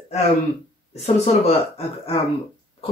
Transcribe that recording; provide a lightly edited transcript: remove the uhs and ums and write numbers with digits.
Some sort of a